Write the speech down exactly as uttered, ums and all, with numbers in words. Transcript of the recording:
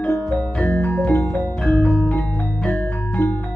(no speech)